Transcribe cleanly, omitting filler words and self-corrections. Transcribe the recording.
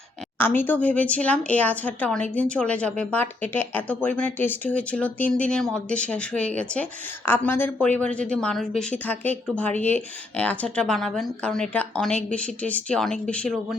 আমি তো ভেবেছিলাম এই আচারটা অনেক দিন চলে যাবে, বাট এটা এত পরিমাণে টেস্টি হয়েছিল 3 দিনের মধ্যে শেষ হয়ে গেছে। আপনাদের পরিবারে যদি মানুষ বেশি থাকে একটু ভারিয়ে আচারটা বানাবেন, কারণ এটা অনেক বেশি টেস্টি, অনেক বেশি লোভনীয়।